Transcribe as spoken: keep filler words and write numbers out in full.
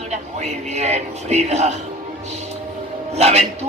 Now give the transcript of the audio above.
Muy bien, Frida. La aventura.